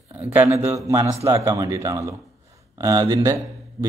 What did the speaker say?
കാരണം ഇത് മനസ്സിലാക്കാൻ വേണ്ടിയിട്ടാണല്ലോ. അതിന്റെ.